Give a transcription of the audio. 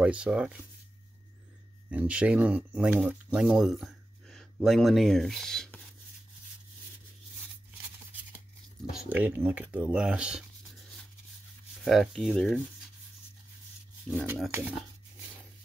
White Sox. And Shane Langeliers. They didn't look at the last pack either. No, nothing.